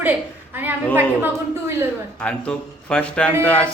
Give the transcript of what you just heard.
पुढे आणि आम्ही पाठीमागून टू व्हीलरवर. आणि तो फर्स्ट टाइम तर.